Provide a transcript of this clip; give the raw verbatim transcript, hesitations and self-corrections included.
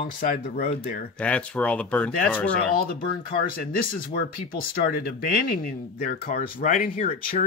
Alongside the road there. That's where all the burned cars are. That's where all the burned cars, and this is where people started abandoning their cars, right in here at Cherry.